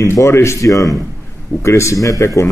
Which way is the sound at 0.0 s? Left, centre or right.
Left.